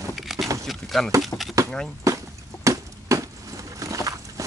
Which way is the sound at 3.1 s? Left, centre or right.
Right.